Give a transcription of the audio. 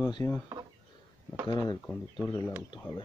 Hacia la cara del conductor del auto. A ver.